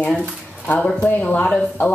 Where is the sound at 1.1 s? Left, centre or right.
Left.